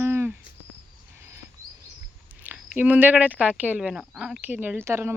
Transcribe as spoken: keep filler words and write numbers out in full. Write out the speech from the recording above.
ಹ್ಞೂ, ಈ ಮುಂದೆಗಡೆ ಹಾಕಿ ಇಲ್ವೇನೋ, ಹಾಕಿ ನೆಳ್ ಥರನೂ.